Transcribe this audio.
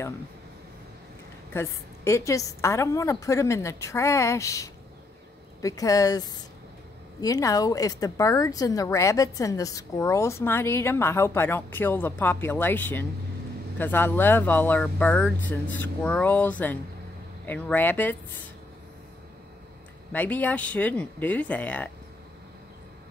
them. Because I don't want to put them in the trash because, you know, if the birds and the rabbits and the squirrels might eat them, I hope I don't kill the population, because I love all our birds and squirrels and rabbits. Maybe I shouldn't do that.